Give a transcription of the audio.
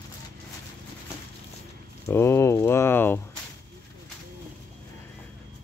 Oh, wow.